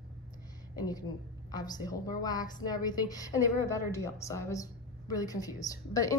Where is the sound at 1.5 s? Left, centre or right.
Centre.